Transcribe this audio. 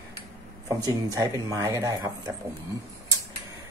ความจริงใช้เป็นไม้ก็ได้ครับ แต่ผม